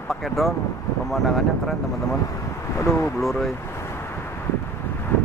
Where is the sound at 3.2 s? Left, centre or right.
Centre.